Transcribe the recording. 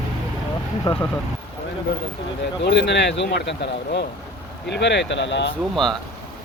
ದೂರದಿಂದನೇ zoom ಮಾಡ್ಕೊಂತಾರ ಅವರು. ಇಲ್ಲಿ ಬೇರೆ ಐತಲ್ಲ. ಝೂಮಾ.